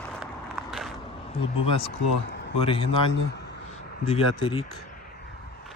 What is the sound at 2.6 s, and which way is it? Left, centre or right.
Speech, centre.